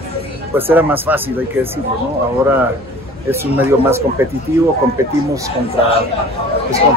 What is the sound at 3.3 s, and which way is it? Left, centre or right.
Speech, centre.